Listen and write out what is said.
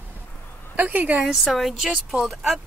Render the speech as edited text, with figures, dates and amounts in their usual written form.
Okay guys, so I just pulled up